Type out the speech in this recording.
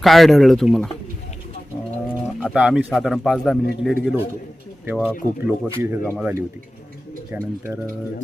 काय आढळलं तुम्हाला? आता आम्ही साधारण 5-10 मिनिट लेट गेलो होतो, तेव्हा खूप लोक तिथे जमा झाली होती. त्यानंतर.